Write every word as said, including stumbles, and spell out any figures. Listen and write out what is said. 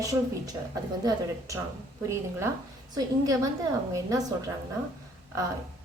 Special feature அது வந்து அதோட ட்ரங்க், புரியுதுங்களா? ஸோ இங்கே வந்து அவங்க என்ன சொல்கிறாங்கன்னா.